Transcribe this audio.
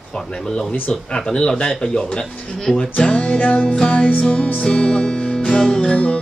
คอร์ดไหนมันลงที่สุดอ่ะตอนนี้เราได้ประโยคแล้ว หัวใจดังไฟสูงสวงข้างลง。